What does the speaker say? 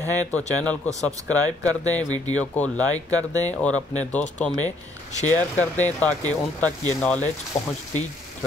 हैं तो चैनल को सब्सक्राइब कर दें, वीडियो को लाइक कर दें और अपने दोस्तों में शेयर कर दें ताकि उन तक ये नॉलेज पहुंचती।